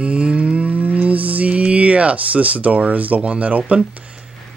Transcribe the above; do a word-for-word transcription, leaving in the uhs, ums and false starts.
Yes, this door is the one that opened.